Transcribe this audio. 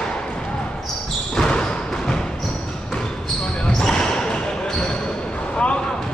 好。